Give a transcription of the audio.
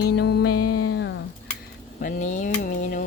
นูแมว วันนี้เมนู